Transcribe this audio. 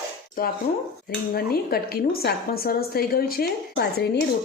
તો આપણું રીંગણની કટકીનું શાક પણ સરસ થઈ ગયું છે. બાજરીની રોટલી.